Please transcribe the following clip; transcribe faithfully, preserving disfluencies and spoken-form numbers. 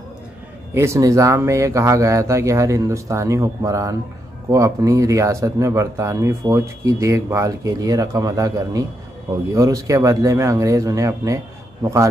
इस निज़ाम में यह कहा गया था कि हर हिंदुस्तानी हुक्मरान को अपनी रियासत में बरतानवी फ़ौज की देखभाल के लिए रकम अदा करनी होगी और उसके बदले में अंग्रेज़ उन्हें अपने।